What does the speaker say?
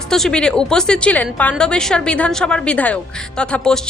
স্বাস্থ্য শিবিরে উপস্থিত ছিলেন পাণ্ডবেশ্বর বিধানসভার বিধায়ক তথা পশ্চিম।